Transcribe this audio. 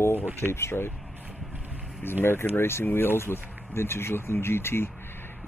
Or tape stripe. These American racing wheels with vintage looking GT.